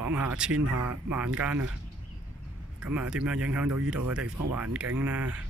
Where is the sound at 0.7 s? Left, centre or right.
Right.